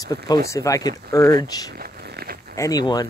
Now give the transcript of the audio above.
Facebook post, if I could urge anyone.